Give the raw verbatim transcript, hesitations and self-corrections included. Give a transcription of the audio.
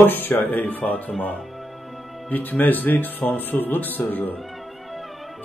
Hoşça ey Fatıma, bitmezlik sonsuzluk sırrı.